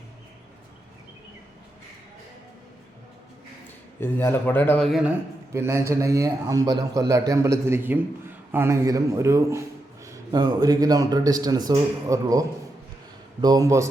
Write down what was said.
ഇരിഞ്ഞാലക്കുട ഇടവകയാണ്. പിന്നെ വെച്ചിട്ടുണ്ടെങ്കിൽ അമ്പലം കൊല്ലാട്ടി അമ്പലത്തിലേക്കും ആണെങ്കിലും ഒരു കിലോമീറ്റർ ഡിസ്റ്റൻസ് ഉള്ളൂ. ഡോൺ.